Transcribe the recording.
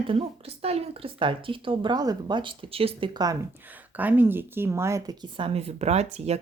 Ну, кристаль він кристаль. Ті, хто обрали, ви бачите, чистий камінь. Камінь, який має такі самі вібрації, як